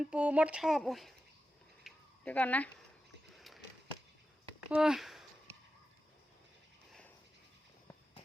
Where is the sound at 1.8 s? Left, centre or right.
Centre.